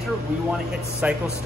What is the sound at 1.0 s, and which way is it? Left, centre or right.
Speech, centre.